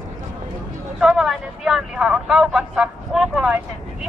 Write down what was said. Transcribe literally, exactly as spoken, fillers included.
Suomalainen sianliha on kaupassa ulkolaisen.